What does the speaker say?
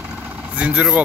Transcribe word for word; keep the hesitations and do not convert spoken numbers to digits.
Zinciri.